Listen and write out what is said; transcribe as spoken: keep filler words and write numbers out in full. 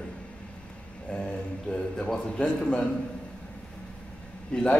And uh, there was a gentleman, he liked.